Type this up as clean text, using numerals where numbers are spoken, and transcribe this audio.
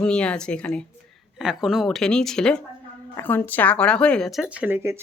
ঘুমিয়ে আছে এখানে, এখনও ওঠেনি ছেলে। এখন চা করা হয়ে গেছে, ছেলেকে।